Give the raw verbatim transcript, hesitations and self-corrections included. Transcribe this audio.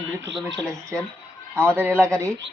বৃক্ষপ্রেমী চলে এসেছেন আমাদের এলাকারই।